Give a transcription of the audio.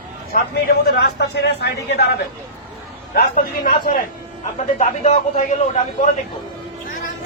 7 মিনিটের মধ্যে রাস্তা ছেড়ে সাইডে গিয়ে দাঁড়াবেন। রাস্তা যদি না ছাড়েন, আপনাদের দাবি দেওয়া কোথায় গেল ওটা আমি পরে দেখবো।